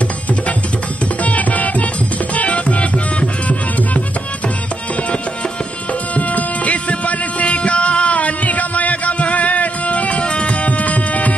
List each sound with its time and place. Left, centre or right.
1.2 s music: left
6.1 s music: left